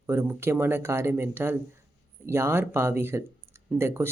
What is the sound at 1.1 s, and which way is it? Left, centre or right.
Speech, right.